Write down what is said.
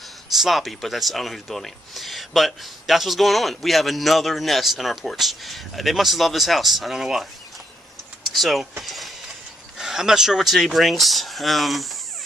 Sloppy, but that's, I don't know who's building it. But that's what's going on. We have another nest in our porch. They must have loved this house. I don't know why. So, I'm not sure what today brings.